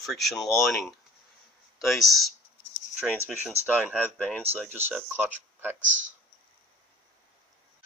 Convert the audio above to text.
Friction lining. These transmissions don't have bands, they just have clutch packs.